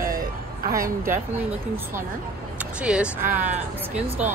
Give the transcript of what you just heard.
I'm definitely looking slimmer. She is. Skin's glowing.